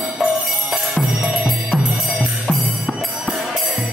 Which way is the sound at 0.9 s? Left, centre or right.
Centre.